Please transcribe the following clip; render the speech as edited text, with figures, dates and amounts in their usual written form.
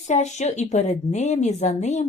Що і перед ним, і за ним.